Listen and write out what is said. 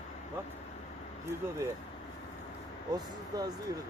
Bak girdi odaya. O sizin tarzı yürüdü.